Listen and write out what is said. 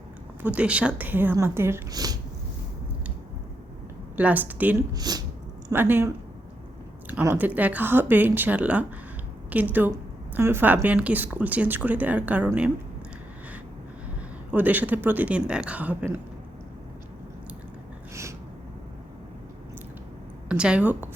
আপুদের সাথে আমাদের লাস্ট দিন, মানে আমাদের দেখা হবে ইনশাল্লাহ, কিন্তু আমি ফাবিয়ানকে স্কুল চেঞ্জ করে দেওয়ার কারণে ওদের সাথে প্রতিদিন দেখা হবে না। যাই হোক।